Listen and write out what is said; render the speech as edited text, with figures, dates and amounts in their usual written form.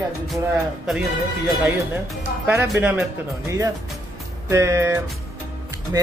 अज्ज थोह्ड़ा करी जंदे, पिज्जा खाई जंदे, पर बिना मिर्च तो, ठीक ऐ। ते।